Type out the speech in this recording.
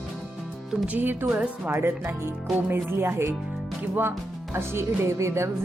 तुमची ही तुळस वाढत नाही, कोमेजली आहे किंवा अशी डेरेदार.